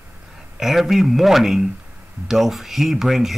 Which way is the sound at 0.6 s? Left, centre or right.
Centre.